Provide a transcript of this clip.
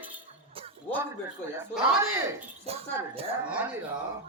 ఓపిక పెట్టుకోయా. కానీ చూస్తారండి. కానీరా.